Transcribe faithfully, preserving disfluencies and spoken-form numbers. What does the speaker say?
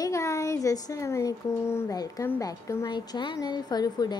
Hey guys, Assalamu alaikum. Welcome back to my channel Faru Food.